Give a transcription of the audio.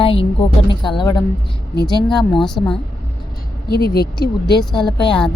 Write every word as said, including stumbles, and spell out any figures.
ఇంకొకరిని కలవడం నిజంగా మోసమా? ఇది వ్యక్తి ఉద్దేశాలపై ఆధారపడి.